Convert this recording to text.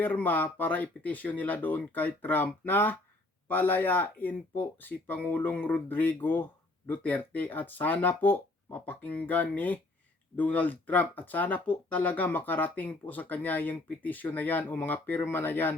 Pirma para ipetisyon nila doon kay Trump na palayain po si Pangulong Rodrigo Duterte at sana po mapakinggan ni Donald Trump at sana po talaga makarating po sa kanya yung petisyon na yan o mga pirma na yan.